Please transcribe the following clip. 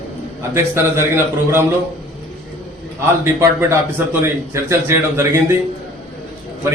అధ్యక్షతన జరిగిన ప్రోగ్రాంలో ఆల్ డిపార్ట్మెంట్ ఆఫీసర్తో చర్చలు చేయడం జరిగింది. మరి.